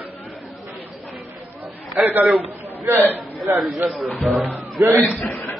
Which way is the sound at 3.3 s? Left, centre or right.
Centre.